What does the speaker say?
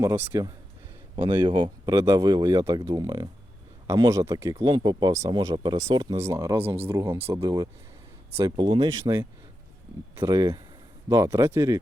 Заморозків. Вони його придавили, я так думаю. А може, такий клон попався, а може, пересорт, не знаю. Разом з другом садили цей полуничний. Да, третій рік.